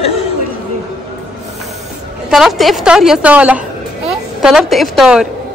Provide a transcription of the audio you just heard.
طلبت إيه فطار يا صالح؟ طلبت إيه فطار؟